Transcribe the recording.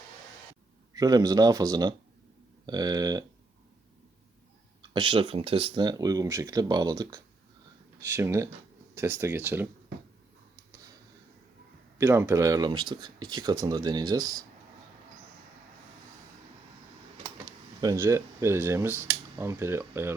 Rölemizin A fazını aşırı akım testine uygun bir şekilde bağladık. Şimdi teste geçelim. 1 amper ayarlamıştık. İki katında deneyeceğiz. Önce vereceğimiz amperi ayarlayalım.